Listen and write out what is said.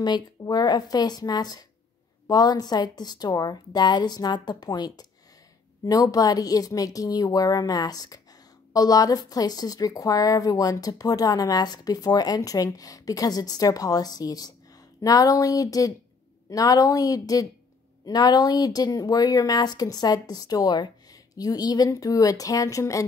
Wear a face mask while inside the store. That is not the point. Nobody is making you wear a mask. A lot of places require everyone to put on a mask before entering because it's their policies. Not only you didn't wear your mask inside the store, you even threw a tantrum and